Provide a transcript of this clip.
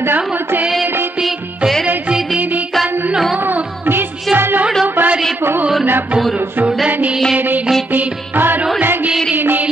పదము చేరితి తెరచితిని కన్ను నిశ్చలుడు పరిపూర్ణ పురుషుడని ఎరిగితి అరుణగిరిని.